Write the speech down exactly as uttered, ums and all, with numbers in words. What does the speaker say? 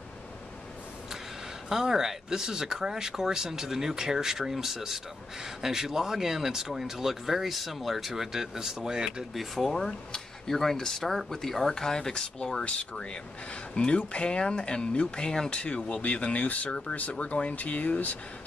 Alright, this is a crash course into the new Carestream system. As you log in, it's going to look very similar to it did, as the way it did before. You're going to start with the Archive Explorer screen. New Pan and New Pan two will be the new servers that we're going to use.